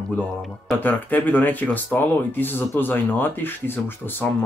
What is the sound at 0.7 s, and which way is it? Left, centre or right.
Speech, left.